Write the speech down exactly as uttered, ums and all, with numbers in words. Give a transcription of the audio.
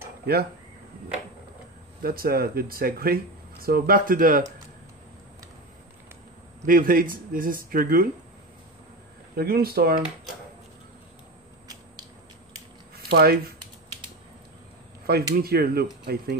Yeah, that's a good segue. So back to the Beyblades. This is Dragoon. Dragoon Storm five five meteor loop, I think.